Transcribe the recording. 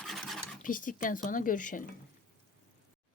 Piştikten sonra görüşelim.